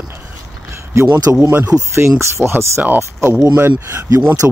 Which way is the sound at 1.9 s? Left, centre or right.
Right.